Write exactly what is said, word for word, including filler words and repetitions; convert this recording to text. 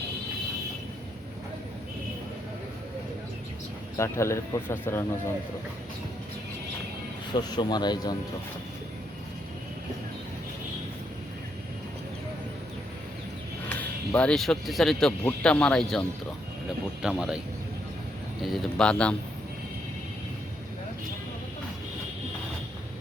কাঁঠালের খোসা ছড়ানো যন্ত্র, শস্য মাড়াই যন্ত্র। বাড়ি শক্তিচালিত ভুট্টা মাড়াই যন্ত্র, এটা ভুট্টা মাড়াই। এই যে বাদাম।